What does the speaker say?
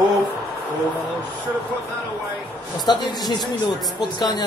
Ostatnie 10 minut spotkania.